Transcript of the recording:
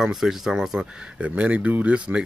Comment section talking about something. If Manny do this, next.